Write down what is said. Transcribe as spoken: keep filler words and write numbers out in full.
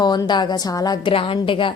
హోందాగా చాలా గ్రాండ్గా.